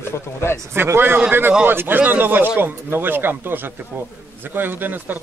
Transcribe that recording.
З якої години точки? Можна новачкам теж, типу, з якої години стартує?